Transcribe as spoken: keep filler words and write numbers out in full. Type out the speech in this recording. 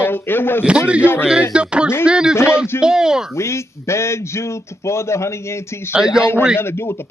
It was What do you think the percentage was for? We begged you for the Honey N T shit. Hey, yo, I ain't want nothing to do with the.